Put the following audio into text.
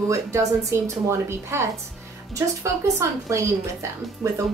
Doesn't seem to want to be pet, just focus on playing with them with a